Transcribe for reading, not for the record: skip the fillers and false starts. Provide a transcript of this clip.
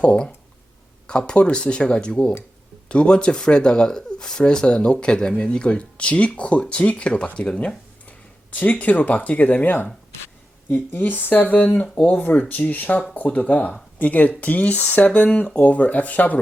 Capo를 쓰셔가지고 두 번째 fret에 놓게 되면 이걸 G 키로 바뀌거든요. G 키로 바뀌게 되면 이 E7 over G sharp 코드가 이게 D7 over F sharp으로.